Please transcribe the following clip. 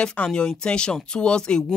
And your intention towards a woman.